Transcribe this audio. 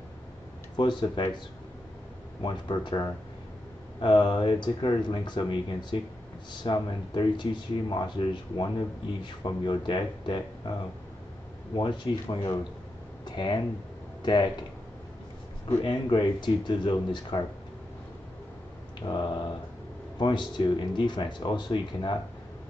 First effects once per turn. If the card is linked summon, you can summon 3 TCG monsters, one of each from your deck, one each from your hand, deck, and grave to the zone this card points to in defense. Also, you cannot.